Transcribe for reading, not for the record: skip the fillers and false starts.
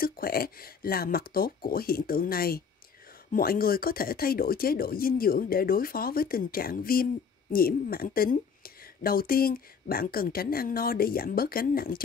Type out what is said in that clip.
Sức khỏe là mặt tốt của hiện tượng này. Mọi người có thể thay đổi chế độ dinh dưỡng để đối phó với tình trạng viêm nhiễm mãn tính. Đầu tiên, bạn cần tránh ăn no để giảm bớt gánh nặng.